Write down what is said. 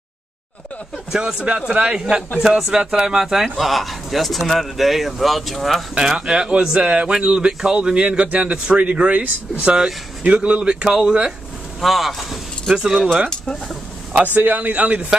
Tell us about today. Tell us about today, Martijn. Ah, just another day in Belgium, huh? Yeah, it was went a little bit cold in the end. Got down to 3 degrees. So you look a little bit cold there. Ah, just a little, huh? I see only the fat.